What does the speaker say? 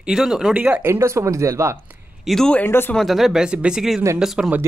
ಇದೊಂದು ನೋಡಿ, ಈಗ ಎಂಡೋಸ್ಪರ್ಮ್ ಬಂದಿದೆ ಅಲ್ವಾ, ಇದು ಎಂಡೋಸ್ಪರ್ಮ್ ಅಂತಂದರೆ ಬೇಸಿಕಲಿ ಇದೊಂದು ಎಂಡೋಸ್ಪರ್ಮ್ ಮಧ್ಯ.